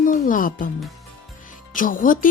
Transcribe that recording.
Лапами. Чого ти